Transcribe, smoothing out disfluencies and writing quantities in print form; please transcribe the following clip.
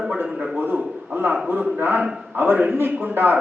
படுகின்ற போது அல்லாஹ் கூறுகின்றான், அவர் எண்ணிக்கொண்டார்.